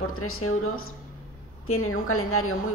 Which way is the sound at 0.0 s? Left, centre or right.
Left.